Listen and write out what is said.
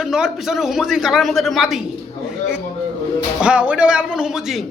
নর, পিছনে হোমোজিং কালারের মধ্যে একটা মাদি। হ্যাঁ, ওইটাও অ্যালমন্ড হোমোজিং।